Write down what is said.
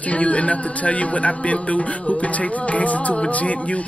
You enough to tell you what I've been through. Who could take the gangster to resent you?